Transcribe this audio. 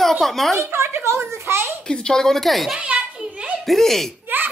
Up, man. He tried to go in the cage. Kitty tried to go in the cage? Yeah, he actually did. Did he? Yeah.